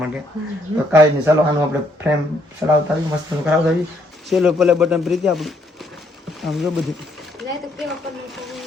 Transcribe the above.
માટે. તો કાંઈ નહીં, ચાલો આનું આપણે ફ્રેમ ચડાવતા આવી, મસ્ત કરાવતા આવી. છેલ્લો પ્લે બટન પ્રીતિ આપણું આમ જો બધું. નહીં તો કેવા કલર.